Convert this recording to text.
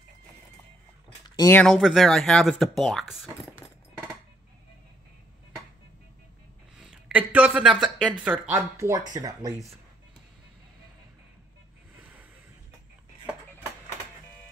And over there I have is the box. It doesn't have the insert, unfortunately.